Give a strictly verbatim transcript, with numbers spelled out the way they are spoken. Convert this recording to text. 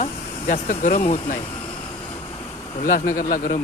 जास्त गरम होत नाही, उल्हासनगरला गरम.